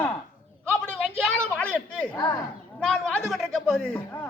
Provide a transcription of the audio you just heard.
அப்படி வஞ்சியால மாலையிட்டு நான் வாழ்ந்து கொண்டிருக்கும் போது.